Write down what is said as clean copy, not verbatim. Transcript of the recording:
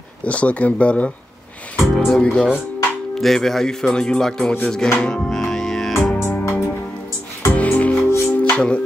It's looking better. There we go. David, how you feeling? You locked in with this game? Man, yeah. Chilling.